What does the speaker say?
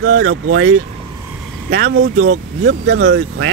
Cơ đột quỵ. Cá mú chuột giúp cho người khỏe.